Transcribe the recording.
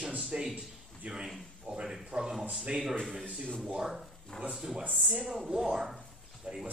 State over the problem of slavery during the Civil War. It was through a civil war that it was.